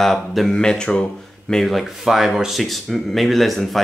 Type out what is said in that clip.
The metro, maybe like 5 or 6, maybe less than 5.